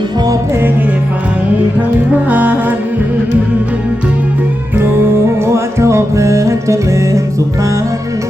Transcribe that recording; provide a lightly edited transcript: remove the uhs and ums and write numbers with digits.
ขอเพลงให้ฟังทั้งวัน กลัวเจ้าเพลินจนลืมสุพรรณ